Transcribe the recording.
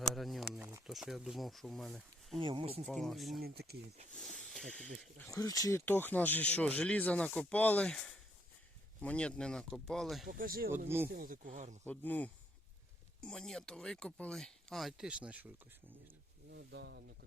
Граньоний, то що я думав, що в мене Ні, Мосінський попалася. він не такий. Так, десь. Коротше, итог наш що, желіза накопали, монет не накопали. Покажи одну таку гарну. Одну монету викопали. А, і ти ж знайшов якусь монету. Ну да, ну.